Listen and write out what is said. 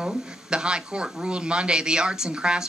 The High Court ruled Monday the arts and crafts